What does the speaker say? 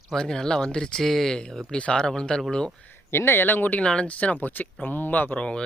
பாருங்க நல்லா வந்துருச்சு. எப்படி சாரை விழுந்தாலும் விழுவும். என்ன இளங்கூட்டிக்கு நனைஞ்சிச்சுன்னா போச்சு ரொம்ப. அப்புறம்.